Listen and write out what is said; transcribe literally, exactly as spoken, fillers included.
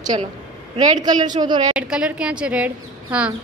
ચલો, red colour શોધો. Red colour ક્યાં છે? રેડ, હા.